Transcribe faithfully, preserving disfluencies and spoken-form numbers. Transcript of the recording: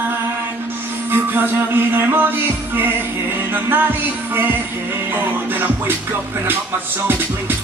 그 표정이 널 못 잊게 해. 넌 날 이해해. Uh, then I wake up and I'm out my zone. Blink.